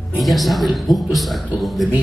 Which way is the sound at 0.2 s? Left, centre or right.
Centre.